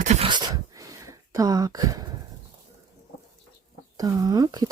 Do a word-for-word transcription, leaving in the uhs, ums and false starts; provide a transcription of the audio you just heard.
Це просто. Так. Так. І